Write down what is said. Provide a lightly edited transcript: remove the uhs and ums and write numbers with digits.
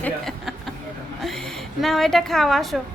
না, এটা খাও, আসো।